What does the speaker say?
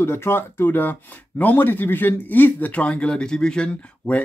To the normal distribution is the triangular distribution, where